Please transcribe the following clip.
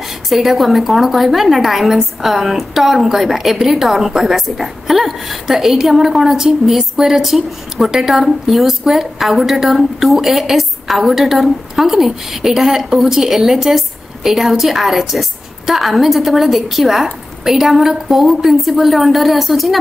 ସେଇଟାକୁ ଆମେ କ'ଣ କହିବା ନା ଡାଇମେନ୍ସ ଟର୍ମ କହିବା, ଏଭ୍ରି ଟର୍ମ କହିବା ସେଇଟା ହେଲା। ତ ଏଇଠି ଆମର କ'ଣ ଅଛି? ଭି ସ୍କୋୟାର ଅଛି ଗୋଟେ term, you square ଆଉ ଗୋଟେ term, 2as ଆଉ ଗୋଟେ ଟର୍ମ, ହଁ କି ନାହିଁ? ଏଇଟା ହେଉଛି LHS, ଏଇଟା ହେଉଛି RHS। ତ ଆମେ ଯେତେବେଳେ ଦେଖିବା, ଏଇଟା ଆମର କୋଉ ପ୍ରିନ୍ସିପଲ ଅଣ୍ଡରରେ ଆସୁଛି ନା?